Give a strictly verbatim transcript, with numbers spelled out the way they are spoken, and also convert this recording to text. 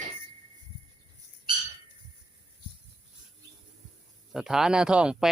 สถานะท้องแป